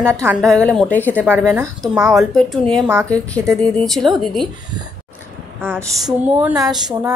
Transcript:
না, ঠান্ডা হয়ে গেলে মোটেই খেতে পারবে না। তো মা অল্প একটু নিয়ে মাকে খেতে দিয়ে দিয়েছিল দিদি। আর সুমন আর সোনা।